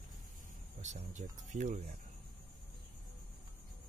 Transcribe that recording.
Pasang jet fuelnya.